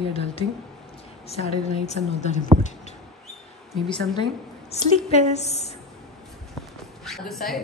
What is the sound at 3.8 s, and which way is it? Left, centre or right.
A woman's voice, centre.